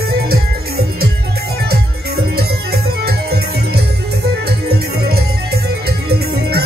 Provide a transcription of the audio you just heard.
(no speech)